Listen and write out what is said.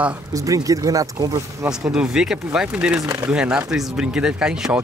Os brinquedos que o Renato compra, nossa, quando vê que vai pro endereço do Renato, esses brinquedos devem ficar em choque.